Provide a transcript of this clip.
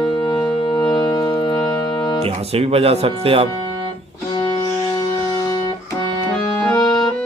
यहाँ से भी बजा सकते हैं आप।